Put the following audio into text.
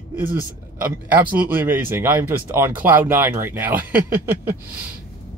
This is absolutely amazing. I'm just on cloud nine right now.